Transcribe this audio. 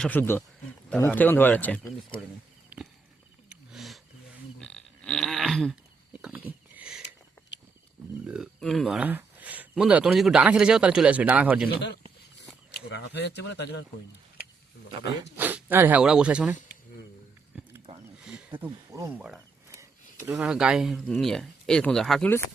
সব শুদ্ধ মুখ থেকে ধোয়া যাচ্ছে। মিস করিনি। এখানে কি? বাড়া। বন্ধুরা, তোমরা যদি একটু ডানা খেতে চাও তাহলে চলে আসবে ডানা খাওয়ার জন্য। রাত হয়ে যাচ্ছে বলে তার জন্য আর করিনি। আরে হ্যাঁ, ওরা বসে আছে মানে। তো গরম বাড়া। গায়ে নিয়ে এই দেখুন হারকিউলিস।